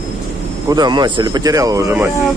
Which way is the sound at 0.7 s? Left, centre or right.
Centre.